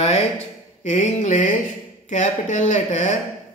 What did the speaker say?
Write English capital letter.